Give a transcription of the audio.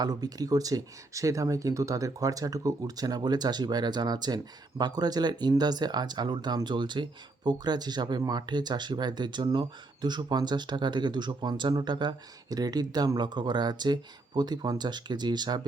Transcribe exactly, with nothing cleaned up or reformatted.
আলু বিক্রি করছে, সে দামে কিন্তু তাদের খরচাটুকু উঠছে না বলে চাষি ভাইরা জানাচ্ছেন। বাঁকুড়া জেলার ইন্দাসে আজ আলুর দাম চলছে পোখরাজ হিসাবে মাঠে চাষি ভাইদের জন্য দুশো পঞ্চাশ টাকা থেকে দুশো পঞ্চান্ন টাকা রেডির দাম লক্ষ্য করা যাচ্ছে প্রতি পঞ্চাশ কেজি হিসাবে।